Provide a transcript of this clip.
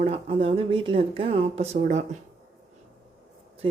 அதாவது வீட்டில் இருக்க ஆப்ப சோடா.